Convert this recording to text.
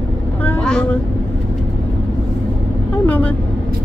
Hi, Mama. Hi, Mama.